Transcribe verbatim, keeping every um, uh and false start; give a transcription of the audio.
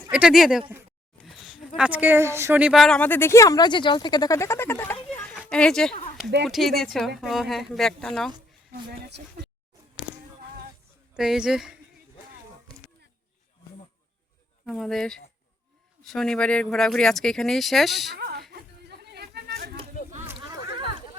এটা দিয়ে দেব। আজকে শনিবার আমাদের, দেখি আমরা যে জল থেকে, দেখা দেখা দেখা দেখা, এই যে উঠিয়ে দিয়েছো। ও হ্যাঁ, ব্যাগটা নাও। তো এই যে আমাদের শনিবারের ঘোরাঘুরি আজকে এখানেই শেষ।